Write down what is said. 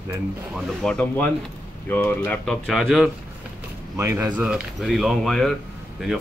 Then on the bottom one, your laptop charger. Mine has a very long wire. Then your